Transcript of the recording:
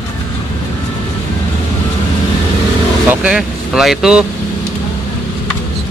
Oke, setelah itu.